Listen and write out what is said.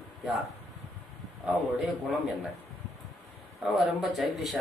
யார், அவங்களுடைய குணம் என்ன, அவங்க ரொம்ப சைல்டிஷாக.